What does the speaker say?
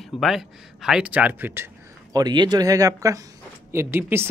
Bye height 4 feet. और ये जो रहेगा आपका ये DPC।